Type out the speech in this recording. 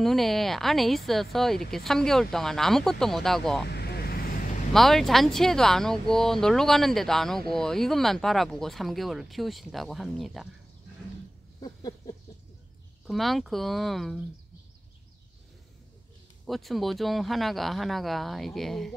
눈에 안에 있어서 이렇게 3개월 동안 아무것도 못하고 마을 잔치에도 안 오고 놀러 가는 데도 안 오고 이것만 바라보고 3개월을 키우신다고 합니다. 그만큼 고추 모종 하나가 하나가 이게.